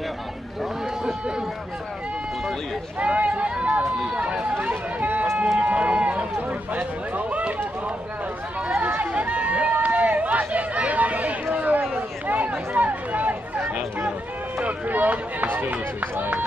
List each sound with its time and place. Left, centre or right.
3.0 s run: right
4.1 s speech: right
4.6 s a sound: right
5.6 s run: right
6.7 s speech: right
8.7 s chatter: right
12.3 s a sound: right
14.6 s speech: right